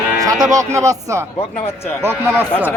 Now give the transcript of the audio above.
সাথে বকনা বাচ্চা। বকনা বাচ্চা। বকনা বাচ্চা।